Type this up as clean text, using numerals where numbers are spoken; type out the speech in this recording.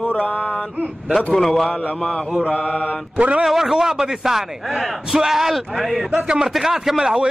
Huraan, dadkuna waa lama huraan. Warnimada warka waa badisaane. Su'aal: dadka martiqaadka madaxweyne.